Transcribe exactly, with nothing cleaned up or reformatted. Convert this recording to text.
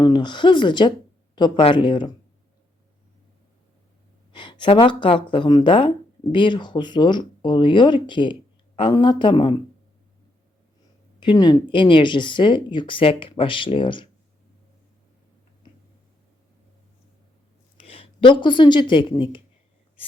Hızlıca toparlıyorum. Sabah kalktığımda bir huzur oluyor ki anlatamam. Günün enerjisi yüksek başlıyor. Dokuzuncu teknik.